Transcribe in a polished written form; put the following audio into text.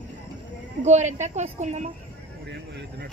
గోరెంటాకు కోసుకుందామా?